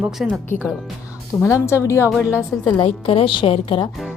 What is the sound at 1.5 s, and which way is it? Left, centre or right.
Speech, left.